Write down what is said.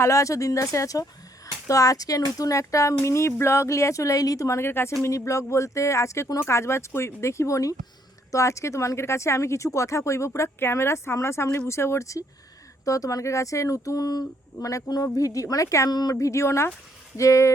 ভালো আছো, দিনদাসে আছো। তো আজকে নতুন একটা মিনি ব্লগ লিয়ে চলে এলি তোমাদের কাছে। মিনি ব্লগ বলতে আজকে কোনো কাজ বাজ দেখিব নি। তো আজকে তোমাদের কাছে আমি কিছু কথা কইব, পুরো ক্যামেরার সামনাসামনি বসে পড়ছি। তো তোমাদের কাছে নতুন মানে কোনো ভিডিও, মানে ভিডিও না যে।